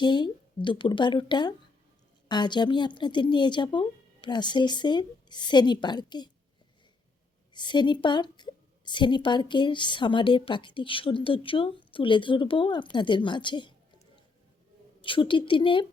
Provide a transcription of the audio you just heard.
দুপুর 12টা। আজ আমি আপনাদের নিয়ে যাব ব্রাসেলসের সেনি পার্কে। সেনি পার্কের সামারের প্রাকৃতিক সৌন্দর্য তুলে ধরব আপনাদের মাঝে। ছুটির দিনে।